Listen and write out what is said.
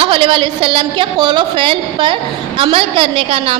अलैहि वसल्लम के क़ौल फ़ेल पर अमल करने का नाम।